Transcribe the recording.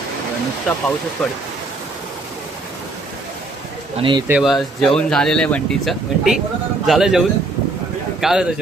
नुसता पाऊसच पडतो. आणि इथे बस जेवण झालेलं आहे बंटीचं. बंटी, झालं जेवण? काय होतं?